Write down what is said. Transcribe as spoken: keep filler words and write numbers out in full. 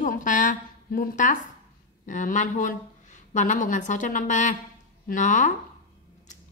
Của ông ta Mumtaz Mahal vào năm một nghìn sáu trăm năm mươi ba. Nó.